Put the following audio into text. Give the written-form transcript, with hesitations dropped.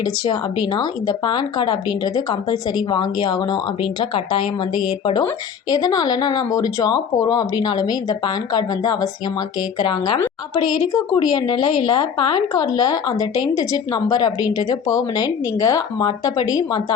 ஆயிடுச்சு அப்படின்னா இந்த பேன் கார்டு அப்படின்றது கம்பல்சரி வாங்கி ஆகணும் அப்படின்ற கட்டாயம் வந்து ஏற்படும். எதனாலனா நம்ம ஒரு ஜாப் போகிறோம் அப்படின்னாலுமே இந்த பேன் கார்டு வந்து அவசியமாக கேட்குறாங்க. அப்படி இருக்கக்கூடிய நிலையில் பேன் கார்டில் அந்த 10 டிஜிட் நம்பர் அப்படின்றது பெர்மனெண்ட். நீங்கள் மற்றபடி மற்ற